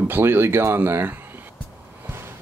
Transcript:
Completely gone there.